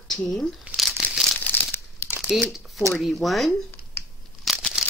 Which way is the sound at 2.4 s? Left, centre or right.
Centre.